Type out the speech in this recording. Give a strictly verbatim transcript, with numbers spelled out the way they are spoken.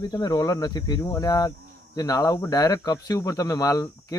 તમે રોલર નથી ફેરવ્યું અને આ જે નાળા ઉપર ડાયરેક્ટ કપસી ઉપર તમે માલ કેવી